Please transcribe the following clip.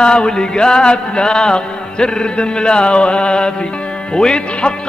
والقافلة تردم لاوافي ويتحقق.